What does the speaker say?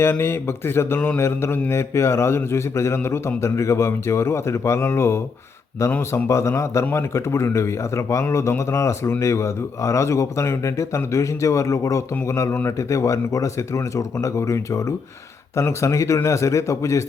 భక్తి శ్రద్ధలను నిరంతరం నేర్పే ఆ రాజును చూసి ప్రజలందరూ తమ తండ్రిగా భావించేవారు. అతడి పాలనలో ధనం, సంపాదన, ధర్మాన్ని కట్టుబడి ఉండేవి. అతని పాలనలో దొంగతనాలు అసలు ఉండేవి కాదు. ఆ రాజు గొప్పతనం ఏమిటంటే తను ద్వేషించే వారిలో కూడా ఉత్తమ గుణాలు ఉన్నట్టయితే వారిని కూడా శత్రువుని చూడకుండా గౌరవించేవాడు. తనకు సన్నిహితుడైనా సరే తప్పు చేస్తే.